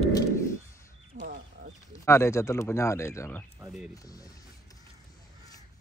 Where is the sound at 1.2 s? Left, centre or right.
Right.